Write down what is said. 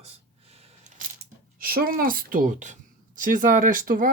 Що в нас тут? Чи заарештували?